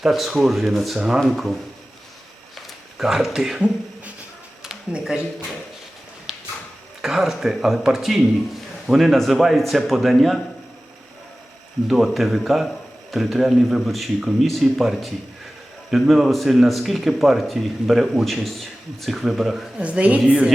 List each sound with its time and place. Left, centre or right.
0.0 s speech: centre
1.2 s speech: centre
2.6 s a sound: centre
4.6 s a sound: centre
6.3 s clip-clop: centre
7.0 s speech: centre
11.9 s speech: centre
19.8 s speech: right